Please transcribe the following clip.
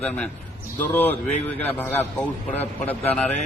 दरम्यान दररोज वेगवेगळ्या भागात पाऊस पडत पडत जाणार आहे.